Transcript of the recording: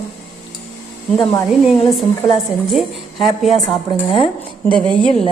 இந்த மாதிரி நீங்களும் சிம்பிளாக செஞ்சு ஹாப்பியாக சாப்பிடுங்க. இந்த வெயிலில்.